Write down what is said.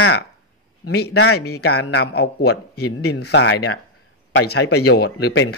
า มิได้มีการนำเอากรวดหินดินทรายเนี่ย ไปใช้ประโยชน์หรือเป็น